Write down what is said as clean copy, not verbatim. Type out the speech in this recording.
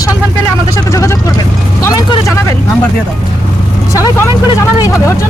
সন্ধান পেলে আমাদের সাথে যোগাযোগ করবেন, কমেন্ট করে জানাবেন। নাম্বার দিয়ে দাও। সবাই কমেন্ট করে জানালেই হবে ওর জন্য।